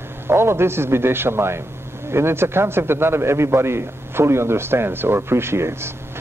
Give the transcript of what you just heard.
All of this is Bidei Shamayim. And it's a concept that not everybody fully understands or appreciates.